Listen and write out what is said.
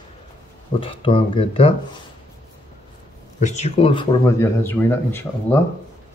وتحطوها مقاده باش تجيكم الفورمة ديالها زوينة ان شاء الله.